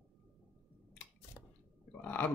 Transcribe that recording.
I